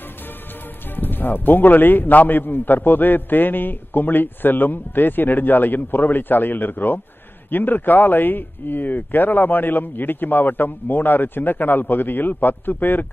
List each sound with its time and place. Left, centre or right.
0.9 s a man's voice: left